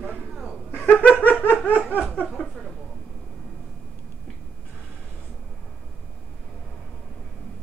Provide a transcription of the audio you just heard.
Fuck no. I am uncomfortable.